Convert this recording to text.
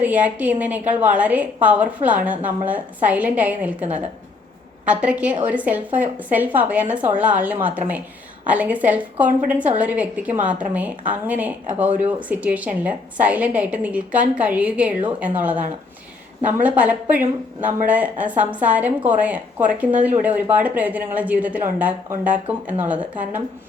React ചെയ്യുന്നതിനേക്കാൾ വളരെ പവർഫുള്ളാണ് നമ്മൾ സൈലന്റായി നിൽക്കുന്നത്. അത്രയ്ക്ക് ഒരു സെൽഫ് അവയർനെസ് ഉള്ള ആളിന് മാത്രമേ, അല്ലെങ്കിൽ സെൽഫ് കോൺഫിഡൻസ് ഉള്ളൊരു വ്യക്തിക്ക് മാത്രമേ അങ്ങനെ അപ്പോൾ ഒരു സിറ്റുവേഷനിൽ സൈലന്റായിട്ട് നിൽക്കാൻ കഴിയുകയുള്ളൂ എന്നുള്ളതാണ്. നമ്മൾ പലപ്പോഴും നമ്മുടെ സംസാരം കുറയ്ക്കുന്നതിലൂടെ ഒരുപാട് പ്രയോജനങ്ങൾ ജീവിതത്തിൽ ഉണ്ടാക്കും എന്നുള്ളത്. കാരണം.